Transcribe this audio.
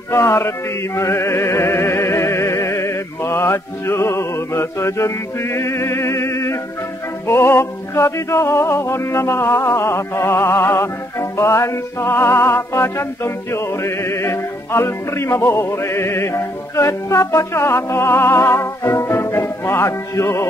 Par di me, maggio me se gentile, bocca di donna amata, pensa facendo un fiore al primo amore che t'ha baciata. Maggio.